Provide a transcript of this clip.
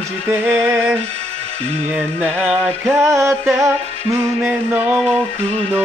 じて言えなかった胸の奥の。